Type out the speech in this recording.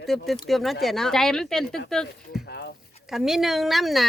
ตึบตึบตึบเนาะเจ๊เนาะ ใจมันเต้นตึกตึก คันมีหนึ่งน้ำหนา